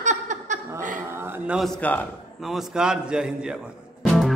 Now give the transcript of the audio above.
नमस्कार नमस्कार, जय हिंद, जय भारत।